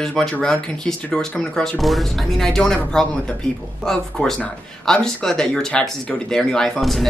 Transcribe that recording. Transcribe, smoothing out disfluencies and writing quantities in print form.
There's a bunch of round conquistadors coming across your borders. I mean, I don't have a problem with the people. Of course not. I'm just glad that your taxes go to their new iPhones and